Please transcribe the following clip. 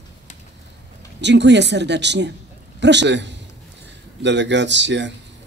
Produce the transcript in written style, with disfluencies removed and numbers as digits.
Dziękuję serdecznie. Proszę. Delegacje.